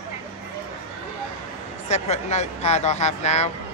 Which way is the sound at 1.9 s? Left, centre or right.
Left.